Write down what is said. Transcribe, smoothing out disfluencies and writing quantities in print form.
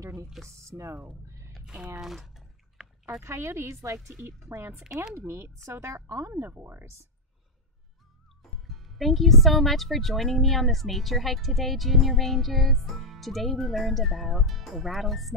Underneath the snow. And our coyotes like to eat plants and meat, so they're omnivores. Thank you so much for joining me on this nature hike today, Junior Rangers. Today we learned about the rattlesnake.